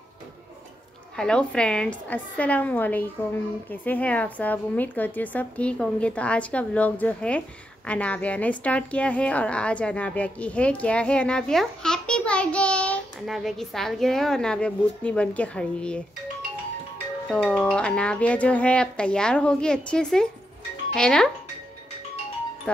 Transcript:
Hello friends, अस्सलाम वालेकुम। कैसे हैं आप सब? उम्मीद करती हूँ सब ठीक होंगे। तो आज का व्लॉग जो है अनाबिया ने स्टार्ट किया है और आज अनाबिया की है, क्या है अनाबिया? Happy birthday. Anabia की सालगिरह है और अनाबिया भूतनी बन के खड़ी हुई है। तो अनाबिया जो है अब तैयार होगी अच्छे से, है ना? तो